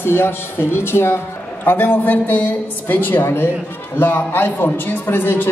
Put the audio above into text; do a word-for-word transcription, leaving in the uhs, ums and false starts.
Iași Felicia. Avem oferte speciale la iPhone cincisprezece.